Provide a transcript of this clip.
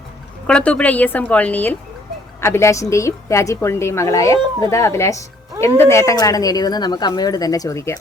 Kulathupuzha ESM കോളനിയിൽ അഭിലാഷിന്റെയും രാജീവ് പോളിന്റെയും മകളായ ഹൃദ അഭിലാഷ് എന്ത് നേട്ടങ്ങളാണ് നേടിയതെന്ന് നമുക്ക് അമ്മയോട് തന്നെ ചോദിക്കാം.